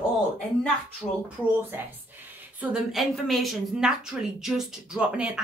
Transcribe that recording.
All a natural process. So the information's naturally just dropping in.